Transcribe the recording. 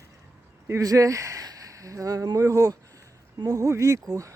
І вже мого віку.